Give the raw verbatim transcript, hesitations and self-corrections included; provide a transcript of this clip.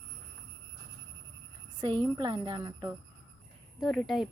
Same plant ആണ് കേട്ടോ. ഇതൊരു ടൈപ്പ്.